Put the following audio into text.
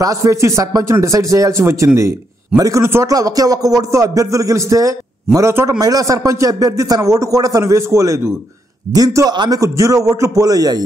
Toss వేసి సర్పంచ్ను decide చేయాల్సి వచ్చింది. మరికొన్ని చోట్ల ఒకే ఒక్క ఓటుతో అభ్యర్థులు గెలిస్తే మరో చోట మహిళా సర్పంచ్ అభ్యర్థి తన ఓటు కూడా తను వేసుకోలేదు. దీంతో ఆమెకు 0 ఓట్లు పోలయ్యాయి.